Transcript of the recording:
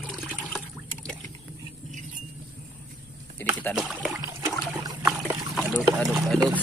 Jadi kita aduk. Aduk, aduk, aduk.